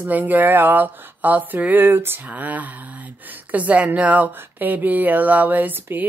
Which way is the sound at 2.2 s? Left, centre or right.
Right.